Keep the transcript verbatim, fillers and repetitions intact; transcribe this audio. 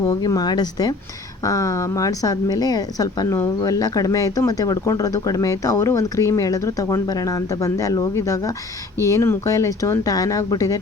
ಹೋಗಿ ಮಾಡಿಸ್ದೆ. ಮಾಡಿಸಾದ್ಮೇಲೆ ಸ್ವಲ್ಪ ನೋವೆಲ್ಲ ಕಡಿಮೆ ಆಯಿತು ಮತ್ತು ಒಡ್ಕೊಂಡಿರೋದು ಕಡಿಮೆ ಆಯಿತು. ಅವರು ಒಂದು ಕ್ರೀಮ್ ಹೇಳಿದ್ರು, ತೊಗೊಂಡು ಬರೋಣ ಅಂತ ಬಂದೆ. ಅಲ್ಲಿ ಹೋಗಿದ್ದಾಗ ಏನು ಮುಖ ಎಲ್ಲ ಎಷ್ಟೊಂದು ಟ್ಯಾನ್ ಆಗಿಬಿಟ್ಟಿದೆ.